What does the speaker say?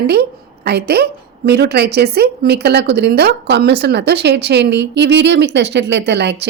అండి. అయితే మీరు ట్రై చేసి మీకు ఎలా కుదిరిందో కామెంట్స్లో నాతో షేర్ చేయండి. ఈ వీడియో మీకు నచ్చినట్లయితే లైక్.